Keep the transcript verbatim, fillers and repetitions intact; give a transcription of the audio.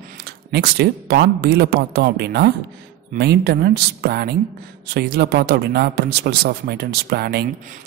Next part பியில் பார்த்தோம் அப்படின்னா maintenance planning. So இதில் பார்த்தோம் அப்படின்னா principles of maintenance planning.